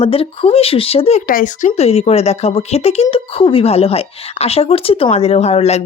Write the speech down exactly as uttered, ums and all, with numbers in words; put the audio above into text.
আমাদের খুবই সুস্বাদু একটা আইসক্রিম তৈরি করে দেখাবো। খেতে কিন্তু খুবই ভালো হয়, আশা করছি তোমাদেরও ভালো লাগবে।